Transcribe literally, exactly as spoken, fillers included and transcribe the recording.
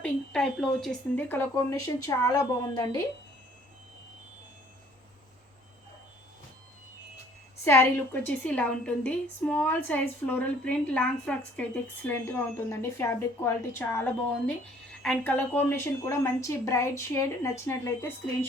Pink టైప్లో వచ్చేసింది. Colour combination చాలా బాగుందండి. శారీ లుక్ వచ్చేసి ఇలా ఉంటుంది. Small size floral print, long ఫ్రాక్స్కి అయితే ఎక్సలెంట్గా ఉంటుందండి. ఫ్యాబ్రిక్ క్వాలిటీ చాలా బాగుంది and colour combination కూడా మంచి బ్రైట్ షేడ్. నచ్చినట్లయితే స్క్రీన్.